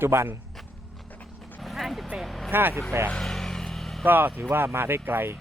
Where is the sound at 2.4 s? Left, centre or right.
Right.